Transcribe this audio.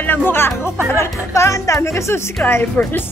Alam mukha ko, parang ang dami ko subscribers.